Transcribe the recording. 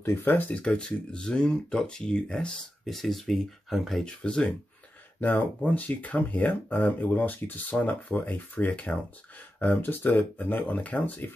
Do first is go to zoom.us. This is the homepage for Zoom. Now, once you come here, it will ask you to sign up for a free account. Just a note on accounts. If